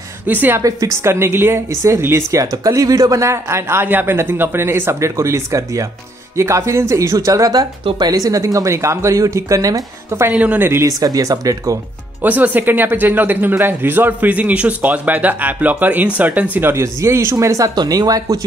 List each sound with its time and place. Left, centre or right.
0.3 s speech: right
0.6 s speech: right
10.3 s speech: centre
10.7 s speech: right
11.0 s speech: right
12.2 s speech: right
17.7 s speech: right